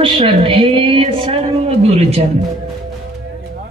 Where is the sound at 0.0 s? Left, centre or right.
Right.